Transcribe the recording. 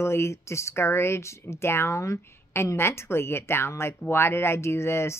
Really discouraged, down, and mentally get down. Like, why did I do this?